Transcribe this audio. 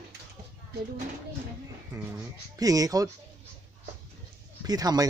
เดี๋ยวดูนิ่งๆนะ อืมพี่อย่างงี้เขา พี่ทำไป